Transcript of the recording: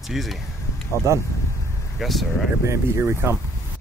It's easy. All done. I guess so, right? Airbnb, here we come.